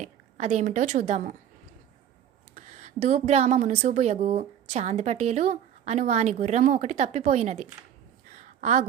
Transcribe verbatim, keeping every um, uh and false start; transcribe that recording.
అదేమిటో చూద్దాము. దూప్ గ్రామ మునుసూబుయగు చాంద్ పటేలు అను వాని గుర్రము ఒకటి తప్పిపోయినది. ఆ.